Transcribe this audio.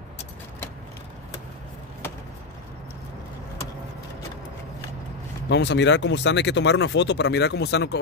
Vamos a mirar cómo están. Hay que tomar una foto para mirar cómo están.